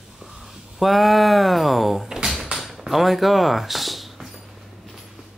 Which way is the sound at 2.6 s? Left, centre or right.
Centre.